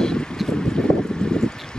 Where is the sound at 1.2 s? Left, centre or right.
Left.